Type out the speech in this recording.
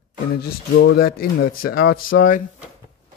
Gonna just draw that in. That's the outside.